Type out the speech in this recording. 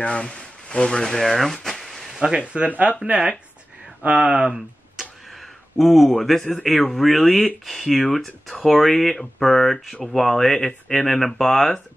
Down over there. Okay, so then up next, ooh, this is a really cute Tory Burch wallet. It's in an embossed